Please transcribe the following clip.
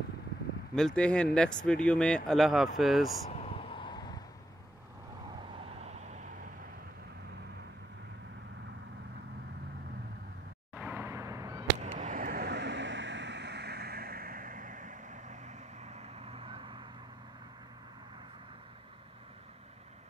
मिलते हैं next video में। अल्लाह हाफिज़।